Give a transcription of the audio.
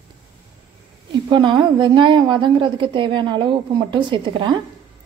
இப்போ நான் வெங்காயம் வதங்குறதுக்கு தேவையான அளவு உப்பு மட்டும் சேர்த்துக்கிறேன்.